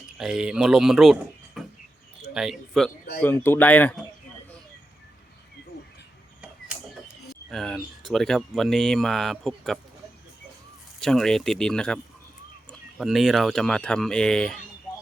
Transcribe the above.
ไอ้มลมมันรูด ไอ้เฟืองตูดไดนะ สวัสดีครับวันนี้มาพบกับ ช่างเอติดดินนะครับ วันนี้เราจะมาทำเอ